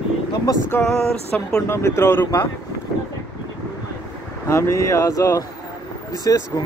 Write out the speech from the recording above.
नमस्कार सम्पूर्ण मित्रहरूमा, हामी आज विशेष।